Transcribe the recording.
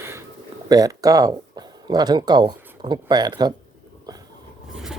8 9มาถึง9ถึง8ครับ